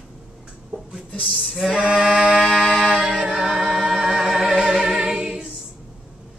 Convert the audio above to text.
With the sad eyes.